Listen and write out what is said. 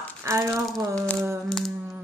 Alors,